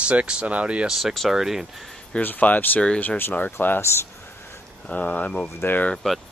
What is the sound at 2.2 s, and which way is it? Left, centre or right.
Speech, left.